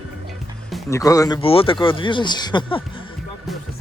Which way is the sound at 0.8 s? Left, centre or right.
Centre.